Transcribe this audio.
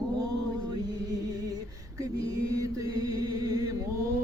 Мої, квіти.